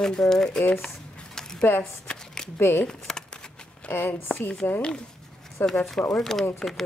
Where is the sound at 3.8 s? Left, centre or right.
Left.